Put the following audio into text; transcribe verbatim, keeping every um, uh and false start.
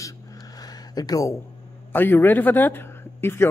Ago. Are you ready for that? If you're